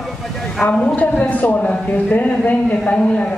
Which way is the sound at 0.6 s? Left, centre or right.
Left.